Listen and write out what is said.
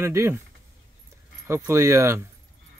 Gonna do. Hopefully,